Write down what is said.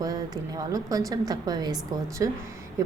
తినేవాళ్ళు కొంచెం తక్కువ వేసుకోవచ్చు.